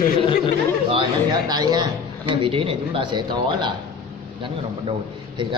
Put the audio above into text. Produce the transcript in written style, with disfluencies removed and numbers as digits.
Rồi nhớ đây ha, ngay vị trí này chúng ta sẽ có là nhánh của động mạch đùi. Thì.